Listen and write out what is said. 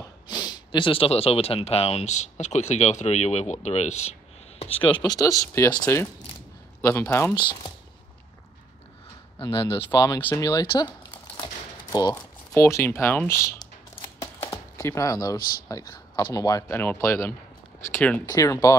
This is stuff that's over £10. Let's quickly go through you with what there is. Just Ghostbusters, PS2, £11. And then there's Farming Simulator for £14. Keep an eye on those. Like, I don't know why anyone would play them. It's Kieron Barr.